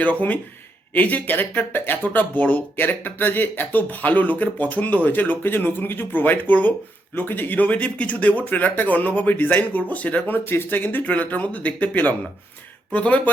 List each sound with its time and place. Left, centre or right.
0.0 s speech: left